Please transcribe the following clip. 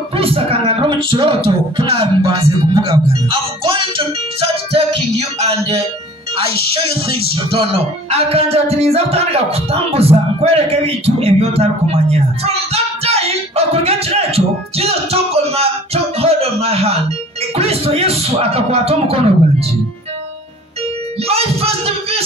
Kristo akangambira omu kirooto ku naambanze kumubugabugana. I'm going to start taking you and I show you things you don't know. Akangira ati ninza kutandika kukutambuza nkwereke ebintu ebi otarikumanya. From that time, Okuruga ekiro ekyo, Jesus took hold of my hand. Kristo Yesu akakwata omukono gwangye. My first.